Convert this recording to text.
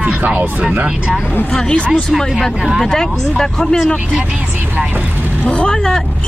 Die Chaos sind, ne? In Paris muss man überdenken, da kommen ja noch die Roller.